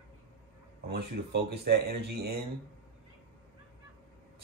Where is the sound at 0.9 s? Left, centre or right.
Right.